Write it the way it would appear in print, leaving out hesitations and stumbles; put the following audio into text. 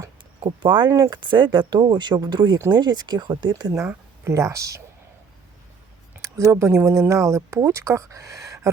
Купальник — це для того, щоб в другій книжечці ходити на пляж. Зроблені вони на липучках.